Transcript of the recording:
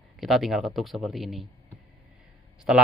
Kita tinggal ketuk seperti ini. Setelah